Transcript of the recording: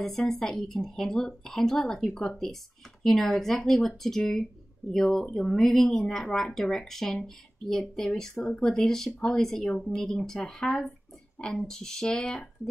A sense that you can handle it, like you've got this. You know exactly what to do. You're moving in that right direction. There is good leadership qualities that you're needing to have and to share.